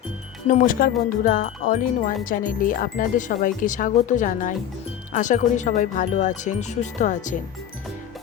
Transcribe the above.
নমস্কার বন্ধুরা, all in one চ্যানেলে আপনাদের সবাইকে স্বাগত জানাই। আশা করি সবাই ভালো আছেন, সুস্থ আছেন।